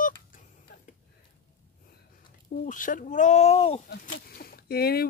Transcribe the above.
Buset bro. Ini.